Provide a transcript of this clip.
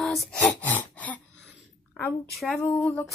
I will travel. Look.